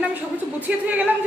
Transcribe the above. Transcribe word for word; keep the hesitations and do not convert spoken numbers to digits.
আমি সব কিছু গুছিয়ে থুয়ে গেলাম।